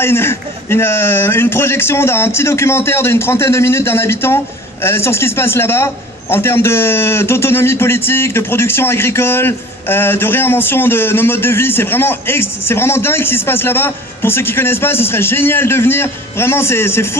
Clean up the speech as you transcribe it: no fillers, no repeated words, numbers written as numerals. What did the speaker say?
Une projection d'un petit documentaire d'une trentaine de minutes d'un habitant sur ce qui se passe là-bas en termes d'autonomie politique, de production agricole, de réinvention de nos modes de vie. C'est vraiment dingue ce qui se passe là-bas. Pour ceux qui connaissent pas, ce serait génial de venir. Vraiment, c'est fou.